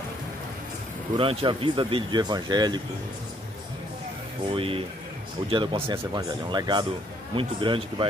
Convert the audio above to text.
Durante a vida dele de evangélico, foi o Dia da Consciência Evangélica. É um legado muito grande que vai